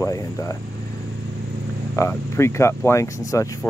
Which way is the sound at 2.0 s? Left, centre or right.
Centre.